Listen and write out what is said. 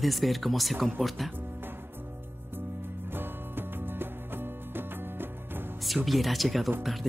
¿Puedes ver cómo se comporta? Si hubieras llegado tarde,